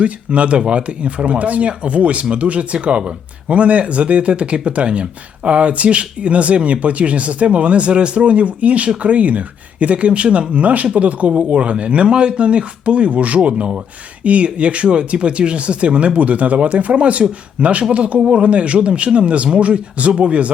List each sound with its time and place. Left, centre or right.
0.0 s speech: right